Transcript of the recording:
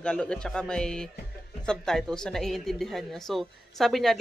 Tagalog at saka may subtitles na naiintindihan niya. So, sabi niya,